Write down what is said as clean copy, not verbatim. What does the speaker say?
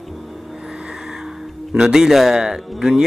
نو دی له دنیا.